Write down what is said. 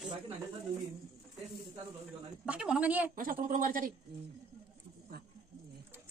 Bahai khe monong nani. Masa krong krong wari chari.